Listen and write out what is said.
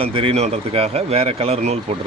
தெரியணுன்றதுக்காக வேறு கலர் நூல் போட்டிருக்கேன்.